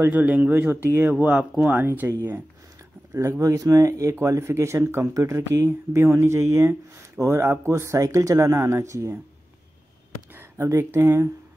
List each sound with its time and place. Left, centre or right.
0.0 s speech: right
3.1 s speech: right
10.6 s speech: right